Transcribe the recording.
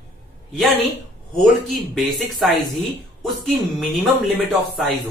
यानी होल की basic size ही उसकी minimum limit of size.